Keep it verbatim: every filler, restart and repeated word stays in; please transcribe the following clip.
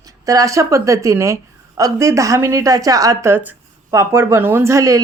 तर अशा पद्धतीने अगदी दहा मिनिटाच्या आतच पापड बनवून झालेले.